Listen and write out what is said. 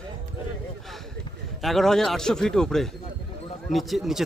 11,800 fit উপরে, নিচে।